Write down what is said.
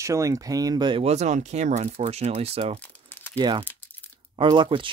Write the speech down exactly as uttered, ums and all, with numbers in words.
Chilling Pain, but it wasn't on camera, unfortunately, so yeah. Our luck with